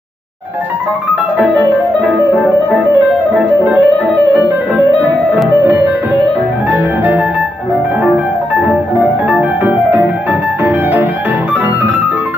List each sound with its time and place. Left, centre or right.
3.3 s music: centre
6.7 s music: right
9.3 s music: centre